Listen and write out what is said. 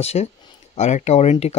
আছে, আর একটা ওয়ারেন্টি।